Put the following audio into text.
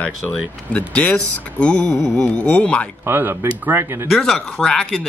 Actually. The disc, ooh, oh my. Oh, there's a big crack in it. There's a crack in the